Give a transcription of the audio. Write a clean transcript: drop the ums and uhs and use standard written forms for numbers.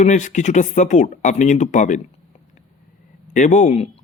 কিছুটা সাপোর্ট আপনি কিন্তু পাবেন এবং।